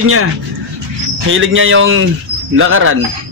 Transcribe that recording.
Niya. Hilig niya yung lakaran.